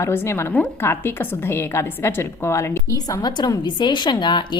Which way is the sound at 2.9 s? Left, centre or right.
Left.